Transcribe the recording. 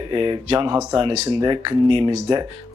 Can Hastanesi'nde, kliniğimizde.